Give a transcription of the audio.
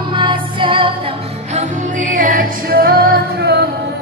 Myself now hungry at your throne.